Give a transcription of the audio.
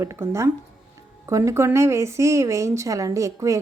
పెట్టుకుందాం. కొన్ని కొన్ని వేసి వేయించాలండి, ఎక్కువ.